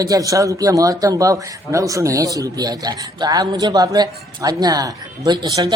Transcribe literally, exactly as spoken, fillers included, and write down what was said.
હજાર છ રૂપિયા, મહત્તમ ભાવ નવસો ને એંસી રૂપિયા હતા. તો આ મુજબ આપણે આજના સરદાર.